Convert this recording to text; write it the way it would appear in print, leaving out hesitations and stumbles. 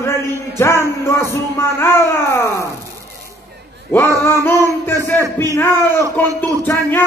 Relinchando a su manada. Guardamontes espinados con tus chañares.